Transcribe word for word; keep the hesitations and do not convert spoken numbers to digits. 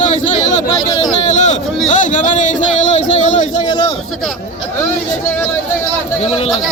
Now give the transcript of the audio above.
এসে গেল পাইকার, এসে গেল। ওই ব্যাপারে এসে গেল, এসে গেল, এসে গেল।